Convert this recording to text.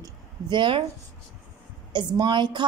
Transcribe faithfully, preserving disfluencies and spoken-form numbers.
There is my.